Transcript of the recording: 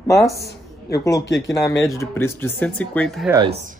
Mas eu coloquei aqui na média de preço de R$ 150.